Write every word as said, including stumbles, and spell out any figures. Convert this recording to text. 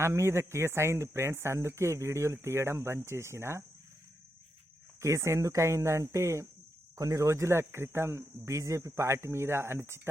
నా మీద కేసు అయింది ఫ్రెండ్స్, అందుకే వీడియోలు తీయడం బంద్ చేసిన. కేసు ఎందుకు అయిందంటే కొన్ని రోజుల క్రితం బీజేపీ పార్టీ మీద అనుచిత.